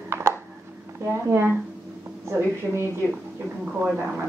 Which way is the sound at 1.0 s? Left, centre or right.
Right.